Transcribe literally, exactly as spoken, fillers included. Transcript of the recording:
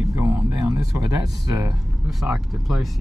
Go on down this way. That's uh, looks like the place.